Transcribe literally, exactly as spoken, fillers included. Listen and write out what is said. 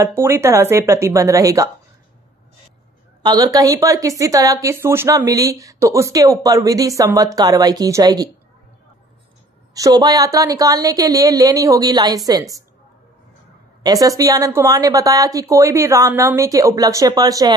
पूरी तरह से प्रतिबंध रहेगा। अगर कहीं पर किसी तरह की सूचना मिली तो उसके ऊपर विधि सम्मत कार्रवाई की जाएगी। शोभा यात्रा निकालने के लिए लेनी होगी licence. S S P Anand Kumar ने बताया कि कोई भी रामनवमी के उपलक्ष्य पर शहर।